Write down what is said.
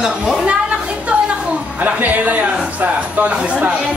Anak mo? Inaanak ito, anak ko. Anak ni Ella yan. Ito anak ni Star.